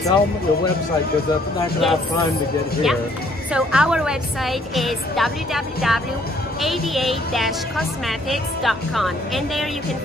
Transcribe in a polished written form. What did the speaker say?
Tell them your website, because I'm not going to have time to get here. Yeah. So our website is www.ada-cosmetics.com, and there you can